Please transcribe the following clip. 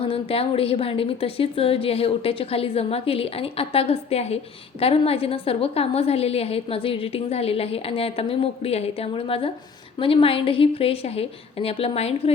म्हणून त्यामुळे हे भांडे मी तशीच जे आहे ओट्याच्या खाली जमा केली आणि आता घसते आहे, कारण माझे ना सर्व कामं झालेली आहेत, माझं एडिटिंग झालेलं आहे आणि आता मी मोकळी आहे. त्यामुळे माझं म्हणजे माइंडही फ्रेश आहे आणि आपला माइंड फ्रेश.